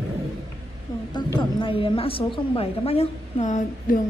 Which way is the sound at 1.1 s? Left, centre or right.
Centre.